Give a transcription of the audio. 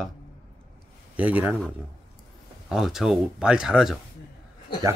얘기를 하는 거죠. 아우, 저 말 잘하죠. 약.